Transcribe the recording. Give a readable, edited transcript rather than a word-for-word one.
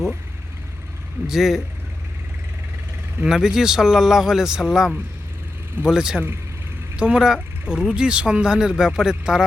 যে নবীজি সাল্লাল্লাহু আলাইহি সাল্লাম বলেছেন, তোমরা রুজি সন্ধানের ব্যাপারে তারা।